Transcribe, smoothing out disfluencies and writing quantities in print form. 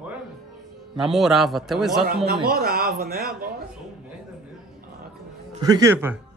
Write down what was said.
Namorava até o exato momento. Namorava, né? Agora. Sou merda mesmo. Por quê, pai?